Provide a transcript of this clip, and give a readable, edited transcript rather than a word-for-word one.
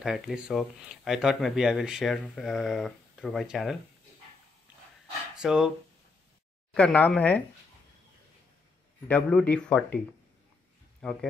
था at least, so I thought maybe I will share through my channel. So का नाम है WD-40, okay.